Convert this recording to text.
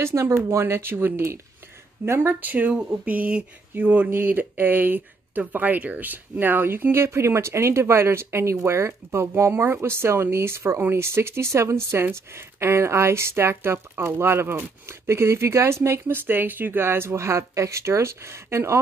Is number one that you would need. Number two will be you will need a dividers. Now you can get pretty much any dividers anywhere, but Walmart was selling these for only 67 cents, and I stacked up a lot of them because if you guys make mistakes, you guys will have extras. And